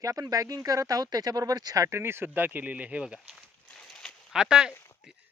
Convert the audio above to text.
की आपण बॅगिंग करत आहोत, त्याच्याबरोबर छाटणी सुद्धा केलेली आहे. हे बघा, आता.